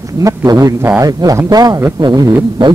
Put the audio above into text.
Nách là huyền thoại, là không có, rất là nguy hiểm. Bởi